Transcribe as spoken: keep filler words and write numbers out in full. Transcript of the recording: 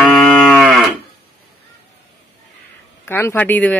কান ফাটিয়ে দেবে।